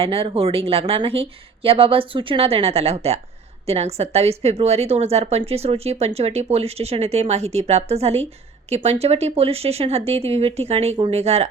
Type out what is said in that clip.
Banner, hoarding लागणार नाही याबाबत सूचना देण्यात आल्या होत्या. दिनांक 27 फेब्रुवारी 2025 रोजी पंचवटी पोलीस स्टेशन येथे माहिती प्राप्त झाली की पंचवटी पोलीस स्टेशन हद्दीत विविध ठिकाणी गुन्हेगार.